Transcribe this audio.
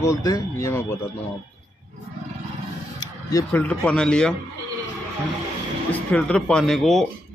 बोलते हैं ये मैं बताता हूँ आपको। ये फिल्टर पाना लिया, इस फिल्टर पाने को।